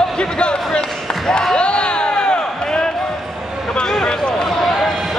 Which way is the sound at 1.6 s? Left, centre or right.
Left.